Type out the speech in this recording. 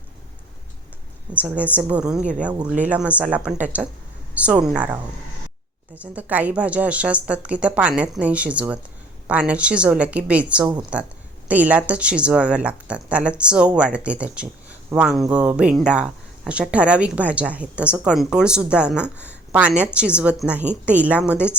सगळे असे भरून घेऊया. उरलेला मसाला आपण त्याच्यात सोडणार आहोत. त्याच्यानंतर काही भाज्या अशा असतात की त्या पाण्यात नाही शिजवत. पाण्यात शिजवल्या की बेचव होतात, तेलातच शिजवाव्या लागतात, त्याला चव वाढते त्याची. वांगं, भेंडा अशा ठराविक भाज्या आहेत. तसं कंटोळसुद्धा ना पाण्यात शिजवत नाही, तेलामध्येच.